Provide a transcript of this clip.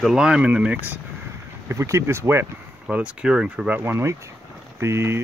The lime in the mix, if we keep this wet while it's curing for about 1 week, the